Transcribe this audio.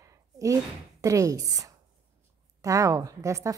E 3, tá? Ó, desta